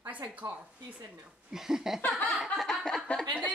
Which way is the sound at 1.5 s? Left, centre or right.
Centre.